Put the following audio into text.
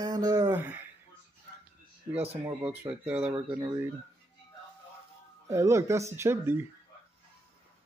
And we got some more books right there that we're going to read. Hey, look, that's the chimney.